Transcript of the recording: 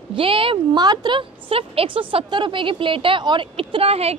ये मात्र सिर्फ 170 रुपए की प्लेट है और इतना है।